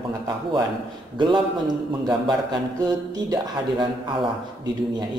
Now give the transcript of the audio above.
Pengetahuan, gelap menggambarkan ketidakhadiran Allah di dunia ini.